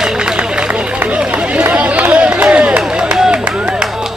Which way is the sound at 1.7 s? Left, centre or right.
Right.